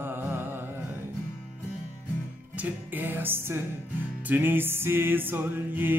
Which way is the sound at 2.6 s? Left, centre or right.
Right.